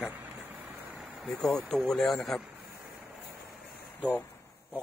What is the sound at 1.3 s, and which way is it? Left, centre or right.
Speech, centre.